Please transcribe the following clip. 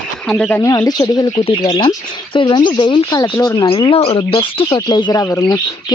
அந்த தண்ணியை வந்து செடிகளுக்கு ஊற்றிட்டு வரலாம். ஸோ இது வந்து வெயில் காலத்தில் ஒரு நல்ல ஒரு பெஸ்ட்டு ஃபர்டிலைசராக வருங்க.